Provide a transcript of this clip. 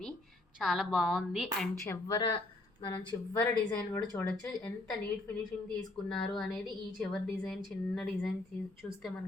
చాలా బాగుంది. అండ్ మనం చివరి డిజైన్ కూడా చూడొచ్చు, ఎంత నీట్ ఫినిషింగ్ తీసుకున్నారు అనేది. ఈ చివరి డిజైన్ చిన్న డిజైన్ చూస్తే మనకు.